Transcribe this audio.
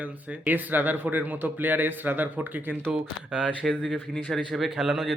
S রাদারফোর্ডের মতো player, S রাদারফোর্ডকে কিন্তু শেষ দিকে ফিনিশার হিসেবে খেলানো যেত।